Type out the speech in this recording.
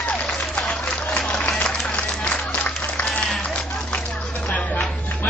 ไม่สอนอะไรกันนะครับ แต่ พี่แตมครับ